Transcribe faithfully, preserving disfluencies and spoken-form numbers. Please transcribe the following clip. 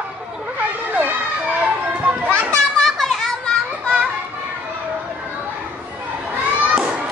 Rata kok kayak awakmu kok.